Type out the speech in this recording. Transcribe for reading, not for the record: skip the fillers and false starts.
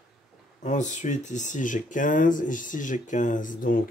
Ensuite, ici j'ai 15, ici j'ai 15. Donc